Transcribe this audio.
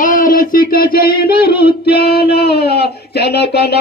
ರಸಿಕ ಜೈನರುದ್ಯಾನ ಜನಕನ.